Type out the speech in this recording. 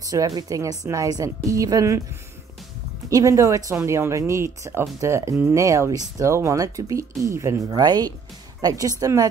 So everything is nice and even. Even though it's on the underneath of the nail, we still want it to be even, right? Like, just imagine.